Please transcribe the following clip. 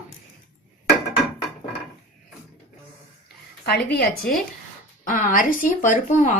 கழுவியாச்சு. அரிசியும் பருப்பும்.